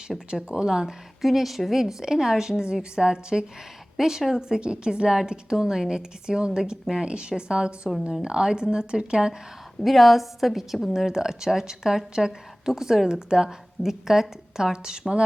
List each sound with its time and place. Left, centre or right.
0.1 s a woman's voice: centre
0.4 s a woman's voice: centre
1.2 s a woman's voice: centre
9.8 s a woman's voice: centre